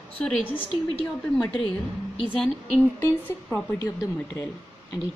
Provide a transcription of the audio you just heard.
So resistivity of a material is an intrinsic property of the material and it